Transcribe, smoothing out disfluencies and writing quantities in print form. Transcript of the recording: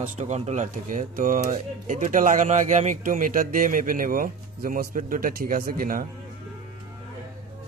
নষ্ট কন্ট্রোলার থেকে। তো এই দুটো লাগানোর আগে আমি একটু মিটার দিয়ে মেপে নেব যে মসফেট দুটো ঠিক আছে কিনা।